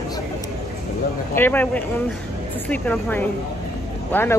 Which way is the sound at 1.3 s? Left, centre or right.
Centre.